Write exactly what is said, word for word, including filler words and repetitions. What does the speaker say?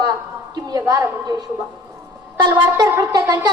किमयगार म्हणजे शुभा. तलवार तर प्रत्येकांच्या.